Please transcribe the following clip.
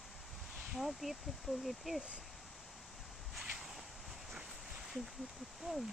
How beautiful it is. So beautiful.